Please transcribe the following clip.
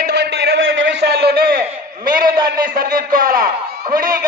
20 నిమిషాల్లోనే మీరు దాన్ని సరిదిద్దుకోవాలా. కుడి.